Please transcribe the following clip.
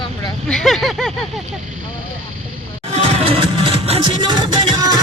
আমরা।